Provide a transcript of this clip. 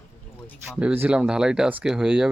ভেবেছিলাম ঢালাইটা আজকে হয়ে যাবে।